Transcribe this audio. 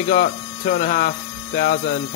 We got 2,500.